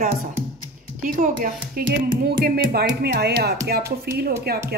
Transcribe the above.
सा, ठीक हो गया कि ये मुंह के में बाइट में आए आपके, आपको फील हो कि आप क्या।